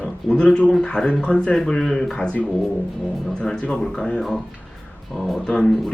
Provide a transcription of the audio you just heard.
오늘은 조금 다른 컨셉을 가지고 영상을 찍어볼까 해요. 어떤 우리